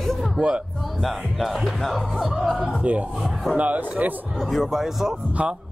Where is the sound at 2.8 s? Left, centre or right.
Right.